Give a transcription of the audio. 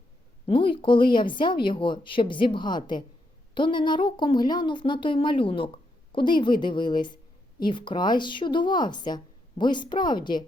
Ну й коли я взяв його, щоб зібгати, то ненароком глянув на той малюнок, куди й ви дивились, і вкрай щудувався, бо й справді.